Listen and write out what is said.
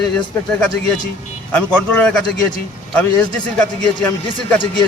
ইন্সপেক্টরের কাছে গিয়েছি, আমি কন্ট্রোলারের কাছে গিয়েছি, আমি এসডিসির কাছে গিয়েছি, আমি ডিসির কাছে গিয়েছি।